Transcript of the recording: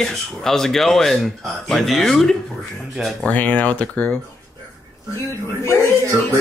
How's it going, my dude? I'm good. We're hanging out with the crew. You really do.